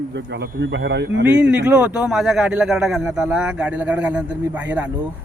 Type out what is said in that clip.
घाला, तुम्ही बाहेर मी निघलो होतो, माझ्या गाडीला गरडा घालण्यात आला. गाडीला गरडा घालल्यानंतर मी बाहेर आलो.